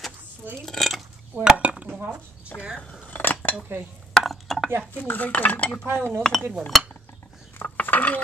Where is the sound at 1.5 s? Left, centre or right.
Right.